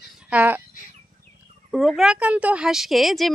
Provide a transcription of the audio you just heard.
রোগাক্রান্ত হাঁসকে যে